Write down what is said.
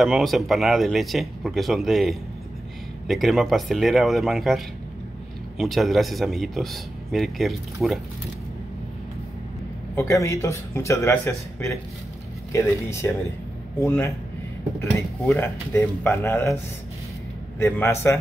Llamamos empanada de leche porque son de crema pastelera o de manjar. Muchas gracias, amiguitos. Mire qué ricura. Ok, amiguitos, muchas gracias. Mire qué delicia, mire. Una ricura de empanadas de masa.